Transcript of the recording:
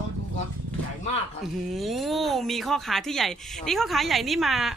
ดูครับใหญ่มากครับ โอ้โหมีข้อขาที่ใหญ่ นี่ข้อขาใหญ่นี่มา